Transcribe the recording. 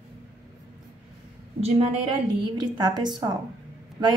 De maneira livre, tá, pessoal? Vai